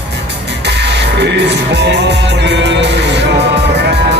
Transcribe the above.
Its borders are.